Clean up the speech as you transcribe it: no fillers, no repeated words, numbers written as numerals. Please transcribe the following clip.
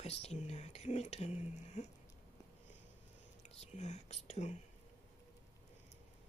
Pastinake mit drin, ne? Das magst du.